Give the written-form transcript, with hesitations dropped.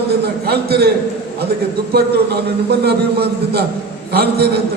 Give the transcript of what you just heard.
ಕಾಣ್ತೀರಿ. ಅದಕ್ಕೆ ದುಪ್ಪಟ್ಟು ನಾನು ನಿಮ್ಮನ್ನ ಅಭಿಮಾನದಿಂದ ಕಾಣ್ತೇನೆ ಅಂತ.